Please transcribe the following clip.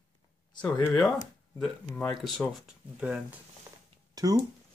So here we are, the Microsoft Band 2.